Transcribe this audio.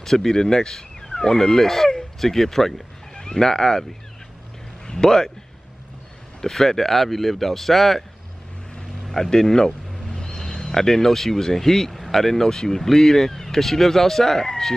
To be the next on the list to get pregnant, not Ivy. But the fact that Ivy lived outside, I didn't know. I didn't know she was in heat. I didn't know she was bleeding because she lives outside.